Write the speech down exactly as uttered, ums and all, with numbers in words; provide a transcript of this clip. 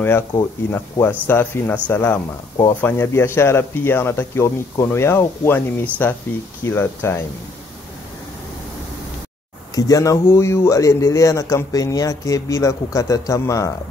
Yako inakuwa safi na salama. Kwa wafanyabiashara pia wanatakiwa mikono yao kuwa ni misafi kila time. Kijana huyu aliendelea na kampeni yake bila kukata tamaa.